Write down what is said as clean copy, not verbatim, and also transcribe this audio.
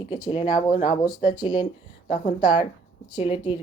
ছিলেন, এমন অবস্থা ছিলেন, তখন তার ছেলেটির।